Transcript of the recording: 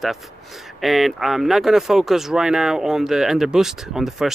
Stuff. And I'm not gonna focus right now on the underboost on the first.